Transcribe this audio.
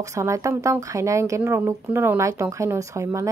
Sanai tamo tamo khainai hinkhe norok nai tongkhaino soi manai.